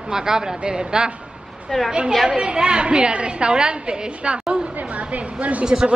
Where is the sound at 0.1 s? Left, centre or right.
Right.